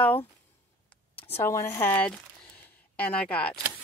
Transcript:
So I went ahead and I got